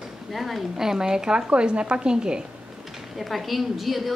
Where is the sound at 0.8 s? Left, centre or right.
Centre.